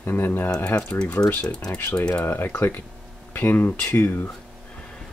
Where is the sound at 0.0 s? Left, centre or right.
Left.